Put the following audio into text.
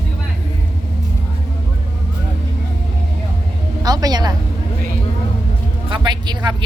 เอาไปยังล่ะ เข้าไปกินเข้าไปกิน.